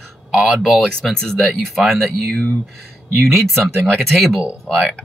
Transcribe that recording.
Oddball expenses that you find that you need something like a table. Like,